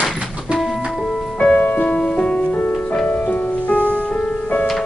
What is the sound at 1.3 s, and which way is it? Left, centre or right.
Music, left.